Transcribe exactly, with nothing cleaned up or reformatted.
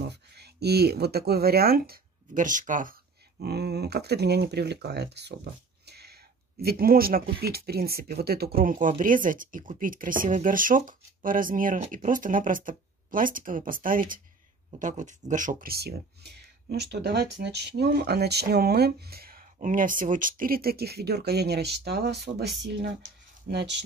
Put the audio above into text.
И вот такой вариант в горшках как-то меня не привлекает особо. Ведь можно купить, в принципе, вот эту кромку обрезать и купить красивый горшок по размеру и просто-напросто пластиковый поставить вот так вот в горшок красивый. Ну что, давайте начнем. А начнем мы. У меня всего четыре таких ведерка. Я не рассчитала особо сильно. Начнем.